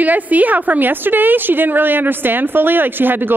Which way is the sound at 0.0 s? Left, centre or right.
Right.